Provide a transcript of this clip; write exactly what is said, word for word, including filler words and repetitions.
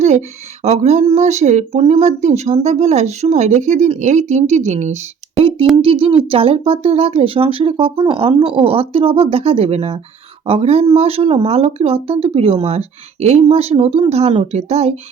অগ্রহায়ণ মাসের পূর্ণিমার দিন সন্ধ্যাবেলার সময় রেখে দিন এই তিনটি জিনিস। এই তিনটি জিনিস চালের পাত্রে রাখলে সংসারে কখনো অন্ন ও অর্থের অভাব দেখা দেবে না। অগ্রহায়ণ মাস হলো মা লক্ষ্মীর অত্যন্ত প্রিয় মাস। এই মাসে নতুন ধান ওঠে, তাই।